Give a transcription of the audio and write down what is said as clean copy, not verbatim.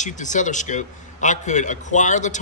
Shoot this other scope, I could acquire the